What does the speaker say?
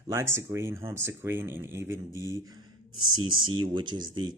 Like screen, home screen, and even DCC, which is the